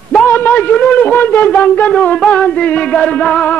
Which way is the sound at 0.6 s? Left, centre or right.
Left.